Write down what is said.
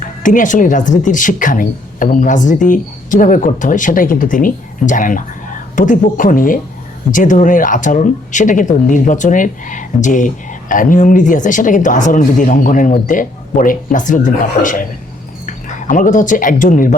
তিনি আসলে রাজনীতির শিক্ষা নেই এবং রাজনীতি কিভাবে করতে হয় সেটাই কিন্তু তিনি জানেন না। প্রতিপক্ষ নিয়ে যে ধরনের আচরণ, সেটা কিন্তু নির্বাচনের যে নিয়মনীতি আছে সেটা কিন্তু আচরণবিধি লঙ্ঘনের মধ্যে পড়ে নাসিরউদ্দিন পাটোয়ারী সাহেবের। আমার কথা হচ্ছে, একজন নির্বাচন